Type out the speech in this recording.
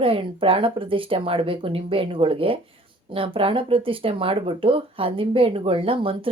ಪ್ರಾಣ ಪ್ರತಿಷ್ಠೆ ಮಾಡಬೇಕು ನಿಂಬೆಹಣ್ಣುಗಳಿಗೆ. ಪ್ರಾಣ ಪ್ರತಿಷ್ಠೆ ಮಾಡಿಬಿಟ್ಟು ಆ ನಿಂಬೆಹಣ್ಣುಗಳನ್ನ ಮಂತ್ರ.